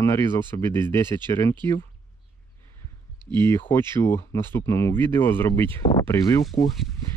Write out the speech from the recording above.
Нарізав собі десь 10 черенків. І хочу в наступному відео зробити прививку.